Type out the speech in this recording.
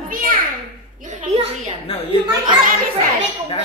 Brian. You have Brian. No, you might have to make a